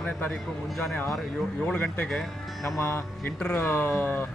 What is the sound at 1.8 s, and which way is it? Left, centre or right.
Speech, left.